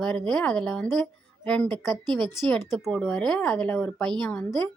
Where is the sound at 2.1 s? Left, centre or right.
Centre.